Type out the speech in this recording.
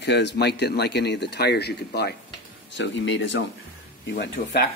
Because Mike didn't like any of the tires you could buy, so he made his own. He went to a factory.